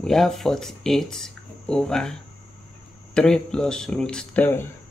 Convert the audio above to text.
We have 48 over 3 plus root 3.